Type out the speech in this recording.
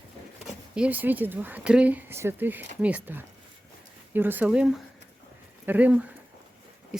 Є в світі три святих міста: Єрусалим, Рим і